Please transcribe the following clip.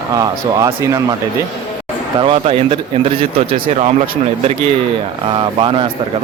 So ఆ scene అనమాట ఇది. తర్వాత ఇంద్రజిత్ వచ్చేసి రామలక్ష్మణులు ఇద్దరికి బాణం వేస్తారు కదా.